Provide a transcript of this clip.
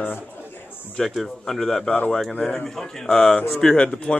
Objective under that Battlewagon there. Spearhead deployment.